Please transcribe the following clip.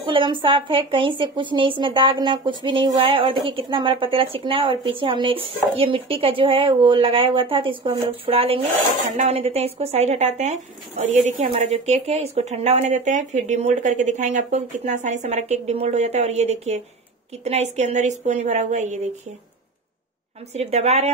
बिल्कुल एकदम साफ है, कहीं से कुछ नहीं, इसमें दाग ना कुछ भी नहीं हुआ है। और देखिए कितना हमारा पतीला चिकना है। और पीछे हमने ये मिट्टी का जो है वो लगाया हुआ था, तो इसको हम लोग छुड़ा लेंगे और ठंडा होने देते हैं, इसको साइड हटाते हैं। और ये देखिए हमारा जो केक है इसको ठंडा होने देते हैं, फिर डिमोल्ड करके दिखाएंगे आपको कि कितना आसानी से हमारा केक डिमोल्ड हो जाता है। और ये देखिए कितना इसके अंदर स्पॉन्ज भरा हुआ है, ये देखिए हम सिर्फ दबा रहे हैं।